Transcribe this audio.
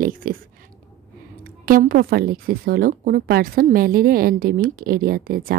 কেমোপ্রোফাইলেক্সিস হলো কোনো person malaria endemic এরিয়াতে।